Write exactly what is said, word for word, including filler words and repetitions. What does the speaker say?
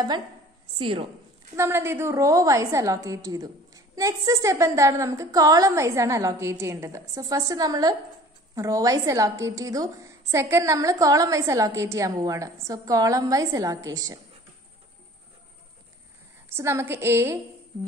Seven zero. നമ്മൾ എന്ത് ചെയ്തു? Raw vice allocate ചെയ്തു. നെക്സ്റ്റ് സ്റ്റെപ്പ് എന്താണ്? നമുക്ക് കോളം വൈസ് ആണ് അലോക്കേറ്റ് ചെയ്യേണ്ടത്. സോ ഫസ്റ്റ് നമ്മൾ raw vice allocate ചെയ്തു. സെക്കൻഡ് നമ്മൾ column vice allocate ചെയ്യാൻ പോവാണ്. So column wise allocation. So നമുക്ക് എ.